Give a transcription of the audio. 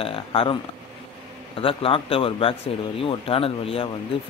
ஹரம், அதான் clock tower back side வரையும் ஒரு டனல் வழியாக வந்து.